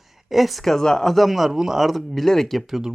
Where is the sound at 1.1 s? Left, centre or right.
Centre.